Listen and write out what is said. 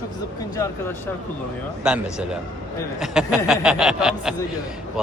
Çok zıpkıncı arkadaşlar kullanıyor. Ben mesela. Evet. Tam size göre.